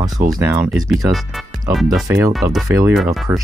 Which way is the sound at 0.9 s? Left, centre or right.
Centre.